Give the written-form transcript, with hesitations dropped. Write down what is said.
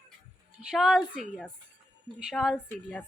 Vishal serious, Vishal serious.